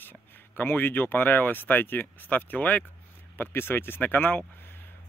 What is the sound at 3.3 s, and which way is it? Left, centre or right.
Speech, left.